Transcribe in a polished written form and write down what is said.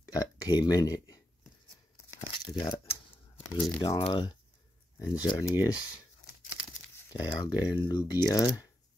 That came in it. I got Lunala and Xerneas, Dialga and Lugia.